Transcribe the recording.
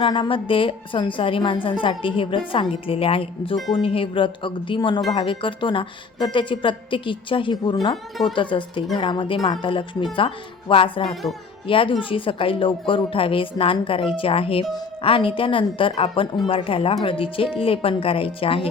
पुराणामध्ये संसारी माणसांसाठी हे व्रत सांगितलेले आहे. जो कोणी हे व्रत अगदी मनोभावे करतो ना, तर त्याची प्रत्येक इच्छा ही पूर्ण होतच असते. घरामध्ये माता लक्ष्मीचा वास राहतो. या दिवशी सकाळी लवकर उठावे, स्नान करायचे आहे आणि त्यानंतर आपण उंबरठ्याला हळदीचे लेपन करायचे आहे.